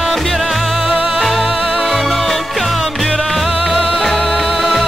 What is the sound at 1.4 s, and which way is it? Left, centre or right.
Music, centre.